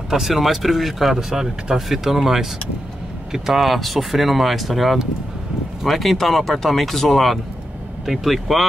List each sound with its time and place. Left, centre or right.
0.1 s speech: centre
3.6 s speech: centre